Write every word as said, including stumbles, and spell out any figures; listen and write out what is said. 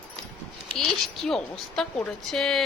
ইস, কি অবস্থা করেছে।